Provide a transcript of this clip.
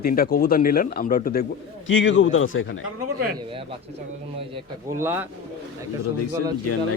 তিনটা কবুতর নিলেন, আমরা একটু দেখবো কি কি কবুতর আছে এখানে। এই যে ভাইয়া, বাচ্চা ছাড়ার জন্য এই যে একটা গোল্লা, একটা সবুজ বন্ধুরা দেখছেন যে।